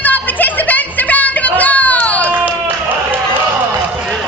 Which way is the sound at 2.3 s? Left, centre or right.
Right.